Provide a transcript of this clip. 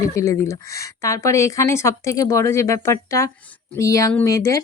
ফেলে দিল। তারপরে এখানে সবথেকে বড় যে ব্যাপারটা ইয়াং মেয়েদের।